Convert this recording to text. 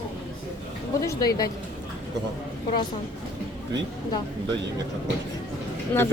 Будеш доїдати Кого? круасан? Твій? Да. Доїм, якщо хочеш. На.